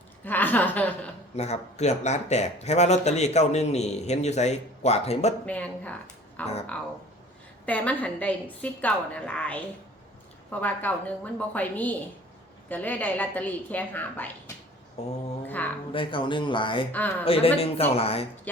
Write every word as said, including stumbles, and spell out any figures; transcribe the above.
ค่ะ นะครับ เกือบล้านแตก ให้ว่าลอตเตอรี่เก้าหนึ่งนี่ เห็นอยู่ไสกวาดให้เบิด แมนค่ะ เอา ครับ เอา แต่มันหันได้สิบเก้าน่ะหลาย เพราะว่าเก้าหนึ่งมันบ่ค่อยมีก็เลยได้ลอตเตอรี่แค่ห้าใบ โอ้ ค่ะ ได้เก้าหนึ่งหลาย อ่า เอ้ยได้หนึ่งเก้าหลาย